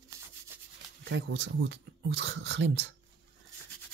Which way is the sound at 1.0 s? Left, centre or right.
Right.